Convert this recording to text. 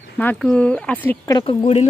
మాకు అసలు ఇక్కడ ఒక గుడి.